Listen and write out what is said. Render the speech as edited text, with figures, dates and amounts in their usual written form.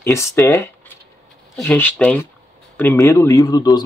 Esther, a gente tem primeiro livro dos